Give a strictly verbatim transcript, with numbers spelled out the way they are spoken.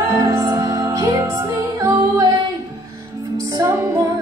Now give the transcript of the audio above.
Keeps me away from someone.